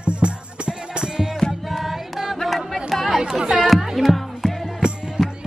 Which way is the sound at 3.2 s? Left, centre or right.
Centre.